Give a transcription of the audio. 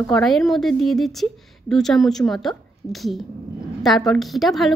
কড়াইয়ের মধ্যে দিয়ে দিচ্ছি 2 চামচ মতো ঘি। তারপর ঘিটা ভালো